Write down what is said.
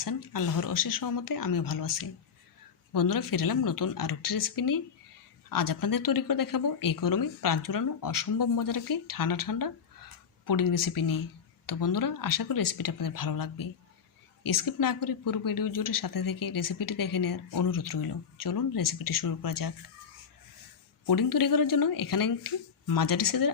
আল্লাহর অশেষ রহমতে আমিও ভালো আছি। বন্ধুরা, ফিরে এলাম নতুন আর একটি রেসিপি নিয়ে। আজ আপনাদের তৈরি করে দেখাবো এই গরমে প্রাণ চুরানো অসম্ভব মজার একটি ঠান্ডা ঠান্ডা পুডিং রেসিপি নিয়ে। তো বন্ধুরা, আশা করি রেসিপিটা আপনাদের ভালো লাগবে। স্কিপ না করে পুরো ভিডিও জুড়ে সাথে থেকে রেসিপিটি দেখে নেওয়ার অনুরোধ রইল। চলুন রেসিপিটি শুরু করা যাক। পুডিং তৈরি করার জন্য এখানে একটি মাঝারি সাইজের